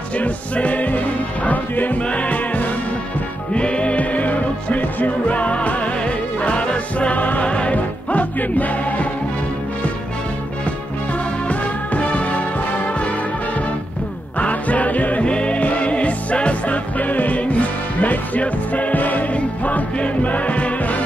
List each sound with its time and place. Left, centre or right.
0.2 s music: left
2.0 s music: left
3.5 s music: left
7.2 s music: left
7.4 s music: left
11.4 s music: left
14.4 s music: left
15.2 s music: left
19.3 s music: left